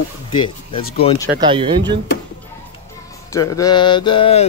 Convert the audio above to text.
Did. Let's go and check out your engine. Da, da, da.